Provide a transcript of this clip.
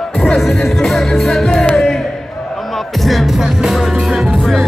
Presidents to represent me. I'm out for 10 presidents to represent.